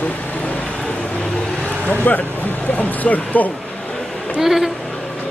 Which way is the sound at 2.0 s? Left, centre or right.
Left.